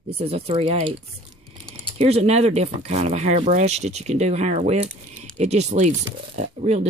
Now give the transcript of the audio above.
This is a 3/8. Here's another different kind of a hairbrush that you can do hair with. It just leaves a real